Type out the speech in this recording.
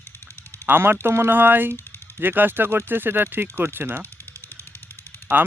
আমার তো মনে হয় যে কাজটা করছে সেটা ঠিক করছে না।